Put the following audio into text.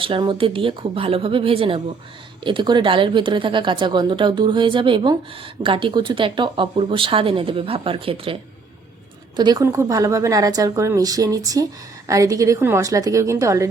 মশলার মধ্যে দিয়ে খুব ভালোভাবে ভেজে নেব। এতে করে ডালের ভেতরে থাকা কাঁচা গন্ধটাও দূর হয়ে যাবে এবং গাটি কচুতে একটা অপূর্ব স্বাদ এনে দেবে ভাপার ক্ষেত্রে। তো দেখুন খুব ভালোভাবে নাড়াচাড়া করে মিশিয়ে নিচ্ছি। আর এদিকে দেখুন মশলা থেকেও কিন্তু অলরেডি